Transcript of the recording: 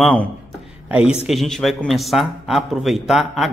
Bom, é isso que a gente vai começar a aproveitar.